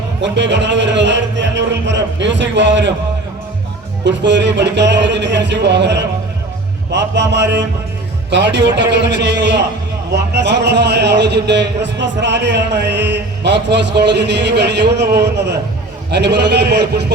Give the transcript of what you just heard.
മുൻപേ കടന്നു വരുന്നത്. 2500-ൽ പരം മ്യൂസിക് വാഹനം, പുഷ്പഗിരി മെഡിക്കൽ കോളേജിന്റെ മ്യൂസിക് വാഹനം. പാപ്പാമാരെയും കാർഡിയോട്ട് അക്കാദമി നീങ്ങി. മാക്ഫാസ്റ്റ് കോളേജിന്റെ ക്രിസ്മസ് റാലിയാണ് ഈ മാക്ഫാസ്റ്റ് കോളേജ് നീങ്ങി കഴിഞ്ഞു. പോകുന്നത്. അതിന് പിറകിൽ ഇപ്പോൾ പുഷ്പ.